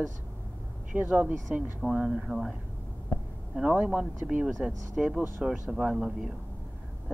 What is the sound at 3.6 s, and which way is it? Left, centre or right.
Speech, centre.